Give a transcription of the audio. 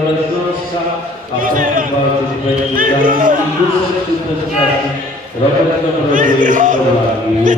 Śląska, a po nich walczyć będzie Kamil Mikusek, Super Classic, Robert Dobrodziej, Orlami.